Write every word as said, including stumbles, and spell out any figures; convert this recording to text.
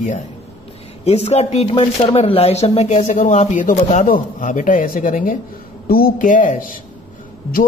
है। इसका treatment sir मैं रियलाइजेशन में कैसे करूं, आप ये तो बता दो। हाँ बेटा ऐसे करेंगे, टू कैश जो।